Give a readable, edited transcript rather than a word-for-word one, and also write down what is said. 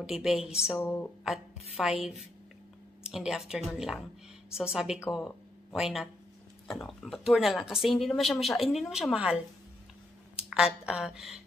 Bay. So, at 5 in the afternoon lang. So, sabi ko, why not, tour na lang. Kasi hindi naman siya mahal. At,